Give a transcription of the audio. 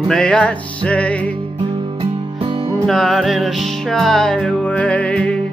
May I say, not in a shy way.